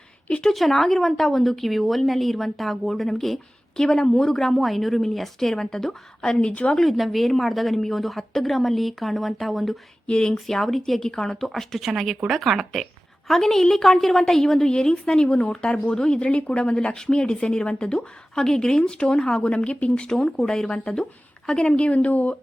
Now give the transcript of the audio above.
ಇಷ್ಟು ಚೆನ್ನಾಗಿರುವಂಥ ಒಂದು ಕಿವಿ ಓಲ್ನಲ್ಲಿ ಇರುವಂತಹ ಗೋಲ್ಡ್ ನಮಗೆ ಕೇವಲ 3 ಗ್ರಾಮು 500 ಮಿಲಿ ಅಷ್ಟೇ ಇರುವಂಥದ್ದು. ಆದರೆ ನಿಜವಾಗ್ಲೂ ಇದನ್ನ ವೇರ್ ಮಾಡಿದಾಗ ನಿಮಗೆ ಒಂದು 10 ಗ್ರಾಮಲ್ಲಿ ಕಾಣುವಂತಹ ಒಂದು ಇಯರಿಂಗ್ಸ್ ಯಾವ ರೀತಿಯಾಗಿ ಕಾಣುತ್ತೋ ಅಷ್ಟು ಚೆನ್ನಾಗಿ ಕೂಡ ಕಾಣುತ್ತೆ. ಹಾಗೆಯೇ ಇಲ್ಲಿ ಕಾಣ್ತಿರುವಂಥ ಈ ಒಂದು ಇಯರಿಂಗ್ಸ್ನ ನೀವು ನೋಡ್ತಾ ಇರ್ಬೋದು. ಇದರಲ್ಲಿ ಕೂಡ ಒಂದು ಲಕ್ಷ್ಮಿಯ ಡಿಸೈನ್ ಇರುವಂಥದ್ದು, ಹಾಗೆ ಗ್ರೀನ್ ಸ್ಟೋನ್ ಹಾಗೂ ನಮಗೆ ಪಿಂಕ್ ಸ್ಟೋನ್ ಕೂಡ ಇರುವಂಥದ್ದು. ಹಾಗೆ ನಮಗೆ ಒಂದು